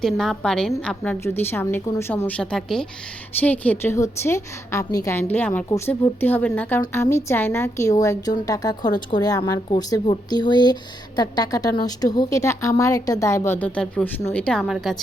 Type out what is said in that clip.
না পারেন, আপনার যদি সামনে কোনো সমস্যা থাকে, সেই ক্ষেত্রে হচ্ছে আপনি কাইন্ডলি আমার কোর্সে ভর্তি হবেন না। কারণ আমি চাই না কেউ একজন টাকা খরচ করে আমার কোর্সে ভর্তি হয়ে তার টাকাটা নষ্ট হোক। এটা আমার একটা দায়বদ্ধতার প্রশ্ন, এটা আমার কাছে।